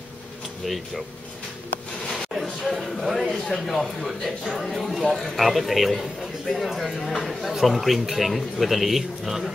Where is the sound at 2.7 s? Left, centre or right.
Centre.